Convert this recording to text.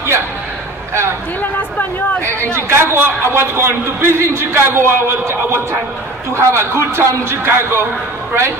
Yeah. Dile en español. In Chicago, I was going to visit in Chicago. I was trying to have a good time in Chicago, right?